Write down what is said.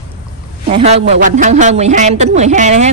Này hơn 10, hoành thân hơn 12, em tính 12 đây ha.